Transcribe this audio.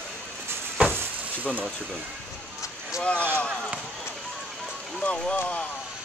집어넣어, 집어넣어. 와. 엄마 와.